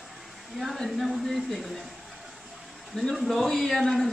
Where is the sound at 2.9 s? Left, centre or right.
Centre.